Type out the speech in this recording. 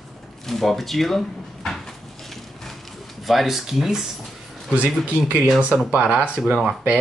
Um Bob Dylan. Vários Keans. Inclusive o Kean criança no Pará, segurando uma pedra.